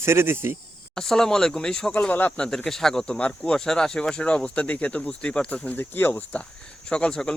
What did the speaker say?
ছেড়ে দিছি। আসসালামু আলাইকুম, এই সকালবেলা আপনাদেরকে স্বাগতম। আর কুয়াশার আশেপাশের অবস্থা দেখে তো বুঝতেই পারতেছেন যে কি অবস্থা। সকাল সকাল।